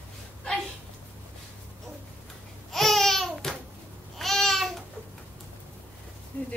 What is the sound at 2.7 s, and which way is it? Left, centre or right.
Babbling, centre.